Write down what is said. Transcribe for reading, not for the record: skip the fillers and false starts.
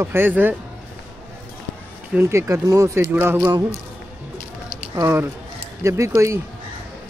फैज़ है कि उनके कदमों से जुड़ा हुआ हूँ और जब भी कोई।